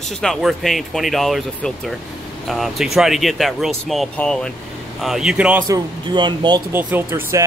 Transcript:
It's just not worth paying $20 a filter to try to get that real small pollen. You can also run multiple filter sets.